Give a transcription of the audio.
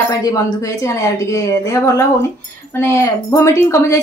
ପାଇଁ ଟିକେ ମନ ଦୁଃଖ ହେଇଛି, କାରଣ ୟାର ଟିକେ ଦେହ ଭଲ ହଉନି, ମାନେ ଭୋମିଟିଂ କମିଯାଇଛି।